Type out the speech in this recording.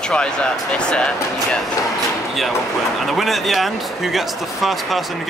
Tries that they set and you get 1 point. Yeah, 1 point. And the winner at the end, who gets the first person who